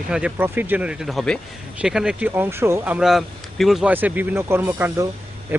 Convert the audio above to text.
এখানে যে profit generated হবে সেখানে একটি অংশ আমরা পিপলস ভয়েসের বিভিন্ন কর্মকাণ্ড।